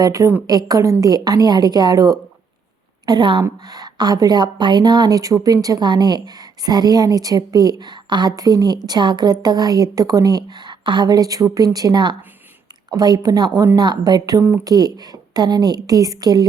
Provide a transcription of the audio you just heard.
Bedroom ఎక్కడుంది అని అడిగాడు రామ్. ఆవిడ పైన అని చూపించగానే సరే అని చెప్పి ఆద్విని జాగ్రత్తగా ఎత్తుకొని ఆవిడ చూపించిన వైపున ఉన్న బెడ్రూమ్కి తనని తీసుకెళ్ళి.